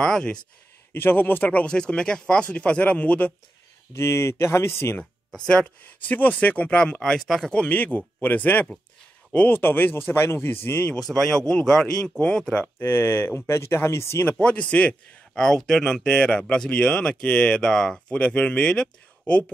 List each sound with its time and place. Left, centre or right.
0.0 s a man's voice: centre
0.9 s speech: left
3.9 s speech: left
5.5 s a man's voice: centre
7.5 s speech: left
11.0 s a man's voice: centre
12.7 s speech: left
14.4 s a man's voice: centre